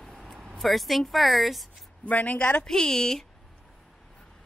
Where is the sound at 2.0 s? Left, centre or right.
Left.